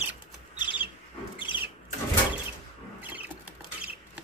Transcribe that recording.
(no speech)